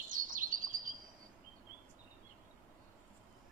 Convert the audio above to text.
(no speech)